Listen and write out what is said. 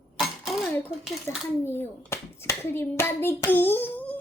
오늘 콘텐츠 한이요. 아이스크림 만들기.